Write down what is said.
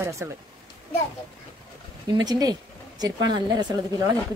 രസമുള്ളത്. ഇമ്മച്ചിന്റെ ചെരുപ്പാണ് നല്ല രസമുള്ളത്. പിലോള ചെരുപ്പ്.